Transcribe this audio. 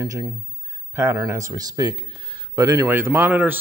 Changing pattern as we speak. But anyway, the monitors.